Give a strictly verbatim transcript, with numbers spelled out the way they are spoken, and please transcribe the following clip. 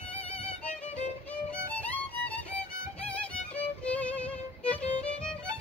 (no speech)